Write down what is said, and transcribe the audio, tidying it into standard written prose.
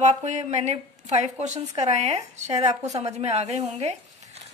आपको ये मैंने 5 क्वेश्चंस कराए हैं, शायद आपको समझ में आ गए होंगे।